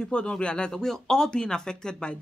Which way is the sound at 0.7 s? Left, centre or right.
Centre.